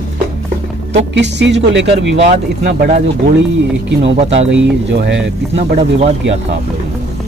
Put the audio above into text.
तो किस चीज़ को लेकर विवाद इतना बड़ा, जो गोली की नौबत आ गई, जो है इतना बड़ा विवाद किया था आप लोगों का?